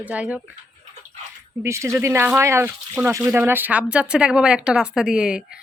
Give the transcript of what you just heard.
যাই হোক, বৃষ্টি যদি না হয় আর কোনো অসুবিধা হবে না। সাপ যাচ্ছে দেখ বাবা একটা রাস্তা দিয়ে।